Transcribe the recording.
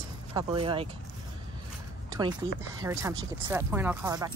Probably like 20 feet. Every time she gets to that point, I'll call her back.